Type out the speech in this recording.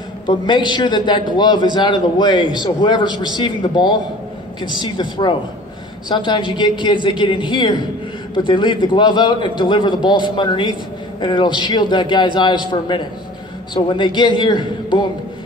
But make sure that that glove is out of the way so whoever's receiving the ball can see the throw. Sometimes you get kids, they get in here, but they leave the glove out and deliver the ball from underneath, and it'll shield that guy's eyes for a minute. So when they get here, boom.